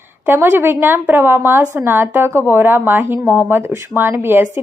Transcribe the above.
તેમજ વિજ્ઞાન પ્રવાહમાં સ્નાતક વોરા માહિન મોહમ્મદ ઉસ્માન, બીએસસી.